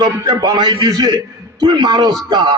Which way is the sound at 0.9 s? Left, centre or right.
Right.